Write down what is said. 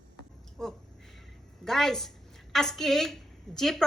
ও guys, আজকে যে